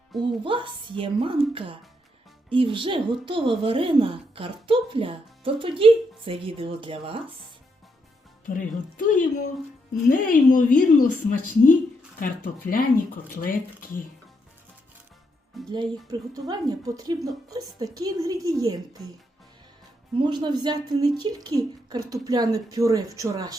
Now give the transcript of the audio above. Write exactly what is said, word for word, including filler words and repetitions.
У вас є манка і вже готова варена картопля, то тоді це відео для вас. Приготуємо неймовірно смачні картопляні котлетки. Для їх приготування потрібно ось такі інгредієнти. Можна взяти не тільки картопляне пюре вчорашнє,